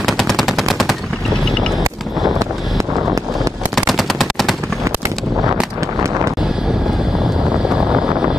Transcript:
(no speech)